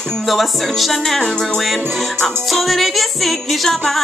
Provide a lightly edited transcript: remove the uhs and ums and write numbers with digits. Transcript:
And though I search, I never win. I'm told that if you seek, you shall find.